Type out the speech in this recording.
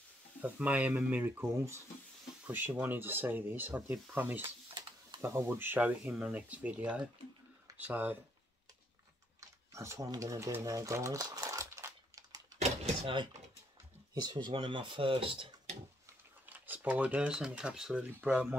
of Mayhem and Miracles because she wanted to see this. I did promise that I would show it in my next video, so that's what I'm going to do now, guys. So this was one of my first spiders and it absolutely broke my